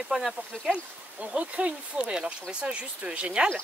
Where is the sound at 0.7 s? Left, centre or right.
Right.